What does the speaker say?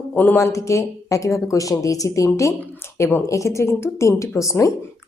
অনুমান থেকে একইভাবে কোয়েশ্চেন দিয়েছি 3টি এবং এক্ষেত্রে কিন্তু 3টি প্রশ্নই।